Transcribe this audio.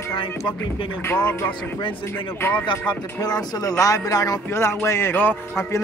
I ain't fucking been involved. Lost some friends and then involved. I popped a pill, I'm still alive, but I don't feel that way at all. I'm feeling.